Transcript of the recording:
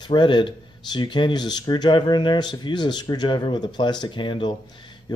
Threaded, so you can use a screwdriver in there. So if you use a screwdriver with a plastic handle, you'll